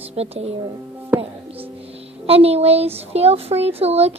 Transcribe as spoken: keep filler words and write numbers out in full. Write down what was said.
But they are frames. Anyways, feel free to look.